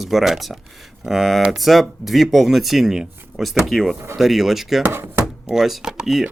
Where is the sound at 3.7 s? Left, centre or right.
Centre.